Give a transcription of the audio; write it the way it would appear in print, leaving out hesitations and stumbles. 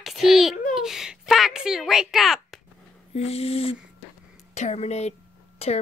Foxy, wake up! Terminate.